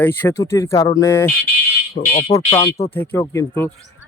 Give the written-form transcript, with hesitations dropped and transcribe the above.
এই সেতুটির কারণে অপর প্রান্ত থেকেও কিন্তু